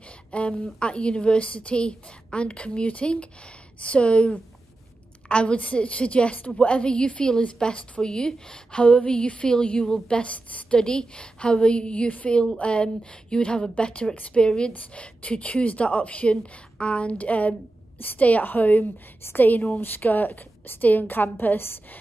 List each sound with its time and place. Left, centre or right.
0.3 s a woman's voice: left